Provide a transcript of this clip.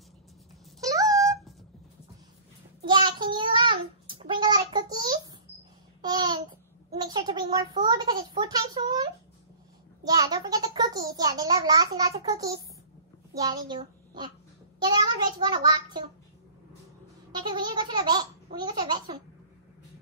Hello? Yeah, can you bring a lot of cookies? And make sure to bring more food because it's food time soon. Yeah, don't forget the cookies. Yeah, they love lots and lots of cookies. Yeah, they do. Yeah. Yeah, they're almost ready to go on a walk too. Yeah, because we need to go to the vet. We need to go to the vet soon.